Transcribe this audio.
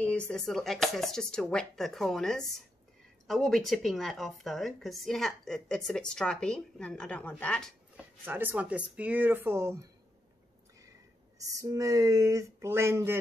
Use this little excess just to wet the corners. I will be tipping that off though, because you know how it's a bit stripy and I don't want that. So I just want this beautiful, smooth, blended.